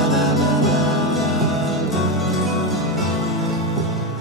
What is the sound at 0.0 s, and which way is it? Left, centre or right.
Music, centre.